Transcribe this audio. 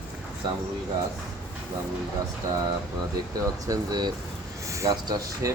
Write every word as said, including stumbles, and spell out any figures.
জামরুল গাছ, জামরুল গাছটা আপনারা দেখতে পাচ্ছেন যে গাছটার শেপ।